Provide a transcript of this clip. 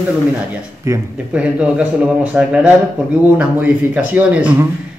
De luminarias. Bien. Después, en todo caso, lo vamos a aclarar porque hubo unas modificaciones.